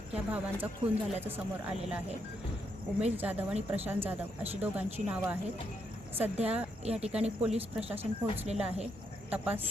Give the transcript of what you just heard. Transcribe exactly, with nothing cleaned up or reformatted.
या भावांचा खून झाल्याचं समोर आलेलं आहे. उमेश जाधव आणि प्रशांत जाधव अशी दोघांची नावं आहेत. सध्या या ठिकाणी पोलीस प्रशासन पोहोचलेलं आहे. तपास.